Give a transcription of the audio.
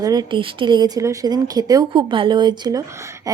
Tasty লেগেছিলো। সেদিন খেতেও খুব ভালো হয়েছিল।